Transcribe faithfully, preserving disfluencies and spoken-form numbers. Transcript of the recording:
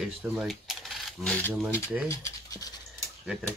Estimate measurement hê. Ek trek.